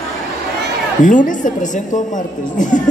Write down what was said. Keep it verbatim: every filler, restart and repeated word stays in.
Lunes te presento a martes.